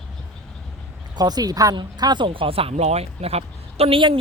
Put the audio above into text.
ขอ 4,000 ค่าส่งขอ 300นะครับต้นนี้ยัง